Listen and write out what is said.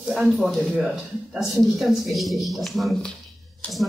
Beantwortet wird. Das finde ich ganz wichtig, dass man